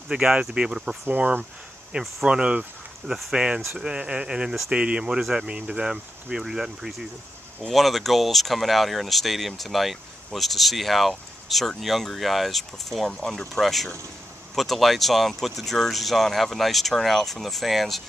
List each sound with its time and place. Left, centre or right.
0.1 s speech: centre